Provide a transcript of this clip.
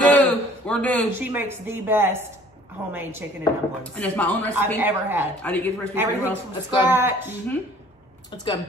We're due. She makes the best homemade chicken and dumplings. And it's my own recipe. I've ever had. I didn't get the recipe from anywhere else. Everything from scratch. It's good. It's good.